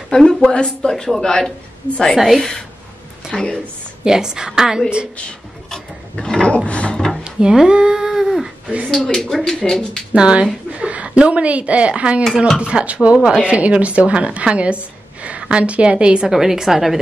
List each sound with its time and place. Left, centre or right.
0.1 s speech: centre
2.1 s a woman's voice: centre
3.3 s speech: centre
4.0 s a woman's voice: centre
5.7 s roaring cats: centre
6.4 s a sound: left
7.3 s a sound: centre
8.9 s speech: centre
10.1 s a woman's voice: right
12.8 s a woman's voice: right
16.3 s a woman's voice: centre